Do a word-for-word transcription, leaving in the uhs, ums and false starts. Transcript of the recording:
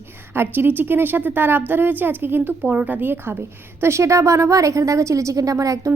আর chilli চিকেনের সাথে তার আবদার হয়েছে আজকে কিন্তু পরোটা দিয়ে খাবে, তো সেটা বানাবো। আর এখানে দেখো চিলি চিকেনটা আমার একদম।